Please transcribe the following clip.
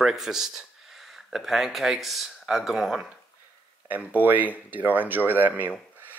Breakfast. The pancakes are gone. And boy, did I enjoy that meal.